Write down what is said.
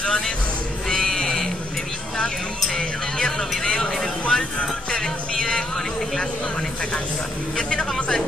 De vistas, este tierno video en el cual se despide con este clásico, con esta canción. Y así nos vamos a